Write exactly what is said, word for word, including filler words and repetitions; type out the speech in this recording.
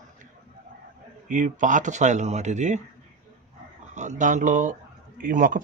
ఈ పాత సాయిల్ అనమాట ఇది. దాంట్లో ఈ మొక్క.